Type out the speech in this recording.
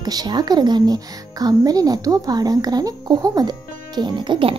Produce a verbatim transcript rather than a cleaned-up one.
Share කරගන්නේ කම්මැලි නැතුව පාඩම් කරන්නේ කොහොමද කියන එක ගැන.